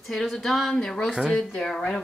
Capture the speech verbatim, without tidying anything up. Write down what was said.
Potatoes are done, they're roasted, okay. They're right over.